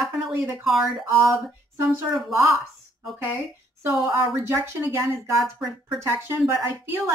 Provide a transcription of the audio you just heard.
Definitely the card of some sort of loss, okay? So rejection, again, is God's protection, but I feel